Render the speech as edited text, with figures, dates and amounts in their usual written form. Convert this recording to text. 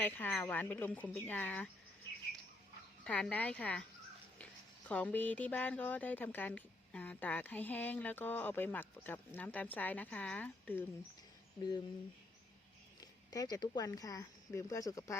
ค่ะ หวานเป็นลมขมเป็นยา ทานได้ค่ะ ของบีที่บ้านก็ได้ทำการ ตากให้แห้งแล้วก็เอาไปหมักกับน้ำตาลทรายนะคะ ดื่ม แทบจะทุกวันค่ะ ดื่มเพื่อสุขภาพ